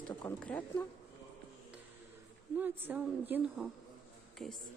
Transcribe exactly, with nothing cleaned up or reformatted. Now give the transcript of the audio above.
То конкретно. Ну, а це он дінго якийсь.